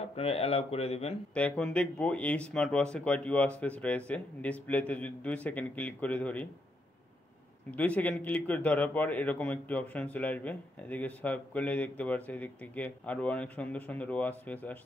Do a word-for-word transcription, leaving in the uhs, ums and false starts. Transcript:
আপনারা অ্যালাউ করে দেবেন। তো এখন দেখবো এই স্মার্ট ওয়াচে কয়টি ওয়াচ ফেস রয়েছে। ডিসপ্লেতে যদি দুই সেকেন্ড ক্লিক করে ধরি, দুই সেকেন্ড ক্লিক করে ধরার পর এরকম একটি অপশন চলে আসবে। এদিকে সোয়াইপ করলে দেখতে পাচ্ছি এদিক থেকে আরও অনেক সুন্দর সুন্দর ওয়াচ ফেস আসছে।